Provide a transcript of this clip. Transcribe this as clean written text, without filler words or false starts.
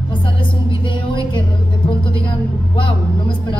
Pasarles un video y que de pronto digan, wow, no me esperaba.